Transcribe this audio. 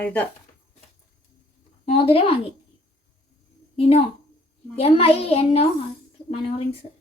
ഇത് മോതിരം വാങ്ങി. Nino MINO മനോറിങ്സ്.